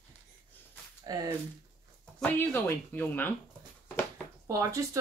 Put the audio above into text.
Where are you going, young man? Well, I've just